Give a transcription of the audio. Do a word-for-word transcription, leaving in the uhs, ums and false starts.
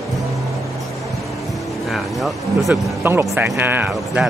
อ่าแล้วรู้สึกต้องหลบแสงอ่าหลบได้